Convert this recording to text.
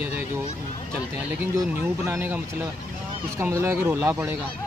जैसे जो चलते हैं, लेकिन जो न्यू बनाने का मतलब उसका मतलब है कि रोला पड़ेगा।